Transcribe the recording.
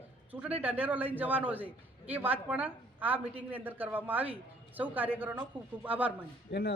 ચૂંટણી ઢંઢેરો લઈને જવાનો છે, એ વાત પણ આ મિટિંગની અંદર કરવામાં આવી. સૌ કાર્યકરોનો ખૂબ ખૂબ આભાર માની.